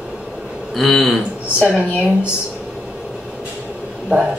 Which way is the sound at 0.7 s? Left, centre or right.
Centre.